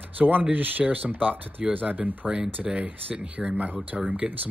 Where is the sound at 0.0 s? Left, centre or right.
Right.